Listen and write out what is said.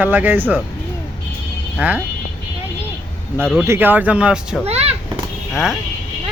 লাগাইছো? হ্যাঁ, না রুটি খাওয়ার জন্য আসছো? হ্যাঁ।